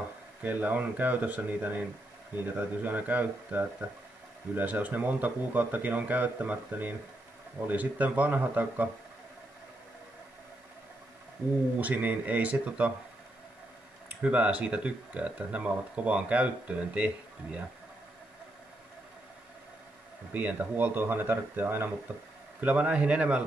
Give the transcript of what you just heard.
Kellä on käytössä niitä, niin niitä täytyisi aina käyttää, että yleensä jos ne monta kuukauttakin on käyttämättä, niin oli sitten vanha taikka uusi, niin ei se hyvää siitä tykkää, että nämä ovat kovaan käyttöön tehtyjä. Ja pientä huoltoahan ne tarvitsee aina, mutta kyllä mä näihin enemmän.